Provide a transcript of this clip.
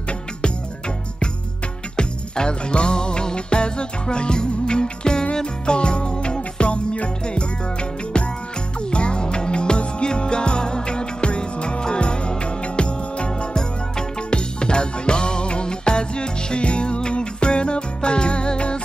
As long as a crumb can fall from your table, you must give God praise, my friend. As long as your children have passed.